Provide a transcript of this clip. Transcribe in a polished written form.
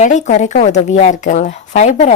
எடை குறைக்க உதவியா இருக்குங்க. ஃபைபர்.